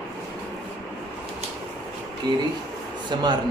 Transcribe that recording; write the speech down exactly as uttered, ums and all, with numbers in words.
કેરી સમાર.